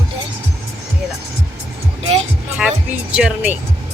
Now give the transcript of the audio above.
गेला. Happy journey.